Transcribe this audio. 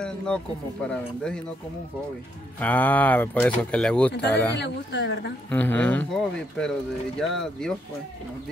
No como para vender, sino como un hobby. Ah, por eso que le gusta, ¿verdad? Entonces sí le gusta, de verdad. Es un hobby, pero de ya Dios, pues.